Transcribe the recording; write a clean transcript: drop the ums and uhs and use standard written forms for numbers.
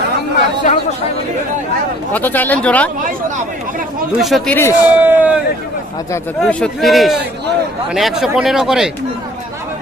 কত চাইলেন জোড়া? 230। আচ্ছা আচ্ছা, 230 মানে 115 করে।